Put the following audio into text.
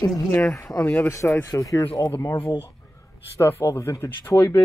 In here on the other side, so here's all the Marvel stuff, all the vintage toy.